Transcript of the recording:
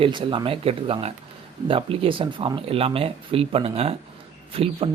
Details எல்லாமே கேட்டிருக்காங்க. இந்த அப்ளிகேஷன் ஃபார்ம் எல்லாமே ஃபில் பண்ணுங்கள். ஃபில் பண்ணி.